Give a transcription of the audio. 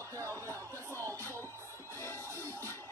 Down now, that's all, folks.